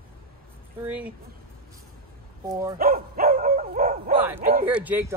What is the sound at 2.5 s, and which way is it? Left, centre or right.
Speech, centre.